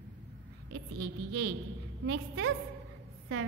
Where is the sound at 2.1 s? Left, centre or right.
Right.